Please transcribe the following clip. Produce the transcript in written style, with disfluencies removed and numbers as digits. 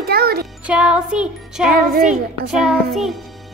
دوري. تشيلسي تشيلسي تشيلسي.